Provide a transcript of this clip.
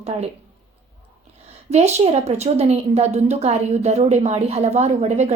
ವೇಶ್ಯೆಯರ ಪ್ರಚೋದನೆಯಿಂದ ಧುಂಧುಕಾರಿಯು ದರೋಡೆ ಮಾಡಿ ಹಲವಾರು ಒಡವೆಗಳನ್ನು.